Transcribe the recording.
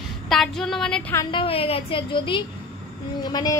তার জন্য মানে ঠান্ডা হয়ে গেছে। আর যদি মানে